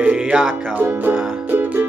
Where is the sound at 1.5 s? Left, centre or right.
Right.